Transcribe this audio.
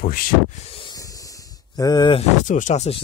pójść. Cóż, czasy się